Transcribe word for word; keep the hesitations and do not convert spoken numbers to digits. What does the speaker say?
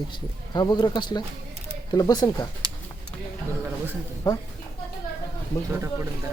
हा बघ कसला आहे, त्याला बसन का? बरोबर बसन. हा. छोटा पडून.